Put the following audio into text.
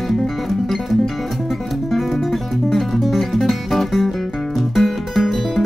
(no speech)